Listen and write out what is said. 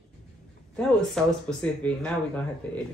That was so specific. Now we're gonna have to edit.